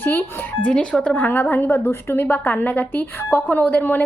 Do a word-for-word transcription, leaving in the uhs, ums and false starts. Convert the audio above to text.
জিনিসপত্র ভাঙাভাঙি বা দুষ্টুমি বা কান্নাকাটি কখনো ওদের মনে।